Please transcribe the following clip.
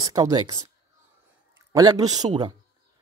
Esse caudex. Olha a grossura.